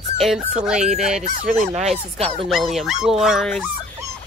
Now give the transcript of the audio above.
It's insulated. It's really nice. It's got linoleum floors.